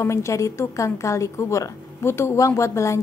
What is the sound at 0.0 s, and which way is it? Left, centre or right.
A woman's voice, left.